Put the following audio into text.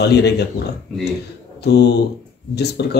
ही रह गया पूरा। जी। तो जिस प्रकार।